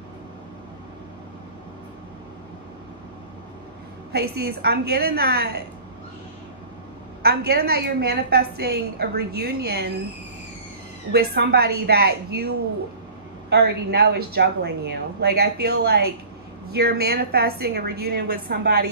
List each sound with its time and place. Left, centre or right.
4.1 s a woman's voice: right
7.2 s a woman's voice: right
11.1 s a woman's voice: right